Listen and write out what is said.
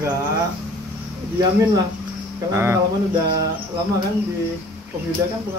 Enggak, dijamin lah. Karena pengalaman udah lama kan di Om Yuda kan.